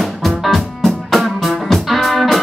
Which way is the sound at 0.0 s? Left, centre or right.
Centre.